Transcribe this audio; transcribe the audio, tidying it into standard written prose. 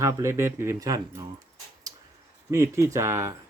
ครับ Red Dead Redemption เนาะ มีดที่จะ